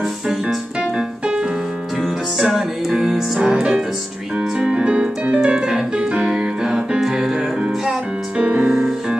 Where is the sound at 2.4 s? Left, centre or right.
Centre.